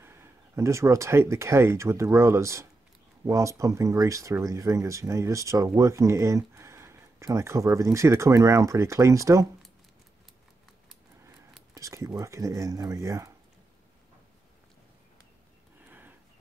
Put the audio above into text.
And just rotate the cage with the rollers whilst pumping grease through with your fingers. You know, you're just sort of working it in, trying to cover everything. You see they're coming round pretty clean still. Just keep working it in. There we go.